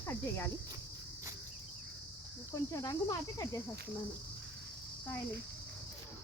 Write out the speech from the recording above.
Cut చేయాలి. కొంచెం రంగు మారితే కట్ చేసేస్తున్నాను కాయలు.